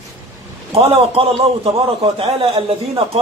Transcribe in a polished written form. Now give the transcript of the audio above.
قال: وقال الله تبارك وتعالى: الذين قالوا.